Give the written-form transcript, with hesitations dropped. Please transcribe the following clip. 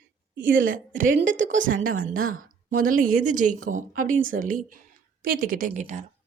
இதில் ரெண்டுத்துக்கும் சண்டை வந்தால் முதல்ல எது ஜெயிக்கும் அப்படின்னு சொல்லி பேத்திக்கிட்டே கேட்டார்.